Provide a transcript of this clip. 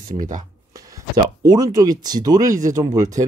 있습니다. 자, 오른쪽에 지도를 이제 좀 볼 텐데.